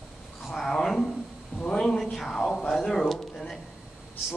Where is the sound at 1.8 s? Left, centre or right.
Centre.